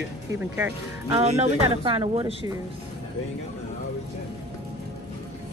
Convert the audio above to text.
He been carrying. Oh no, we gotta find the water shoes. They ain't got nothing. I already checked.